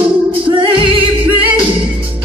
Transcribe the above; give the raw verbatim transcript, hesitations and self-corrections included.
Baby.